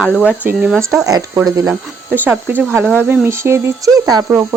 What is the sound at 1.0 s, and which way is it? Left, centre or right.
Speech, right.